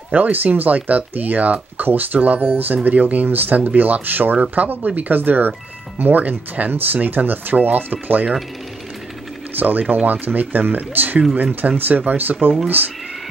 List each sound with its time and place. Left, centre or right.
0.1 s speech: right
3.3 s speech: right
9.6 s speech: right